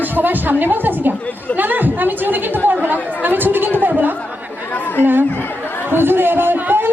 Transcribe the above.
সবার সামনে বলতেছি কেন? না না, আমি চুরি কিন্তু করবো না, আমি চুরি কিন্তু করবো না। না হুজুর এবার কোন।